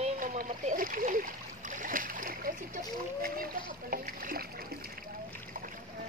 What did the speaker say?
Mamamatay ako. Si Chok dito ka pala.